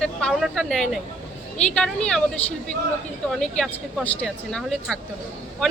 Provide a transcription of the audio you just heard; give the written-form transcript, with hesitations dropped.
পাওনাটা নেয় নাই। এই কারণেই আমাদের শিল্পীগুলো কিন্তু অনেকে আজকে কষ্টে আছে, না হলে থাকতো না।